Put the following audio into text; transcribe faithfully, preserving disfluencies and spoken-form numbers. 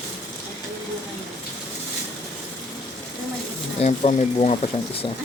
Ito yung bunga niya. Ito maliit na. Ayan pa, may bunga pa siyang isa.